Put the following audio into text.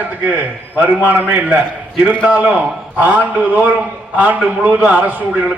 வருமானமே இல்லை. இருந்தாலும் ஆண்டுதோறும் ஆண்டு முழுவதும் அரசு ஊழியர்களுக்கு.